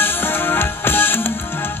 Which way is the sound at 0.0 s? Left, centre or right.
Left.